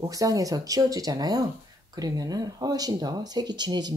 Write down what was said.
옥상에서 키워주잖아요. 그러면은 훨씬 더 색이 진해집니다.